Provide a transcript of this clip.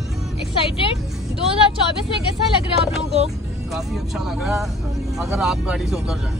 Excited? 2024 में कैसा लग रहा है आप लोगों को? काफी अच्छा लग रहा है अगर आप गाड़ी से उतर जाएं।